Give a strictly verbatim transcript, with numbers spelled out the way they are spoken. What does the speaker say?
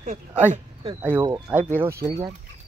Ay, ay, oo. Ay, pero shell yan.